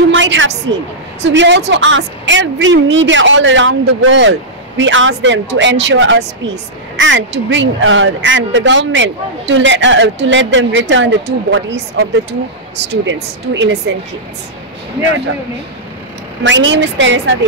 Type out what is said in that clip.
You might have seen. So we also ask every media all around the world, we ask them to ensure us peace and to bring and the government to let them return the two bodies of the two students, two innocent kids. May I know your name? My name is Teresa.